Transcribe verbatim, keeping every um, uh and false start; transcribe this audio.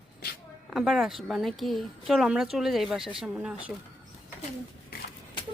আবার আসবা নাকি? চলো আমরা চলে যাই বাসার সামনে, আসো।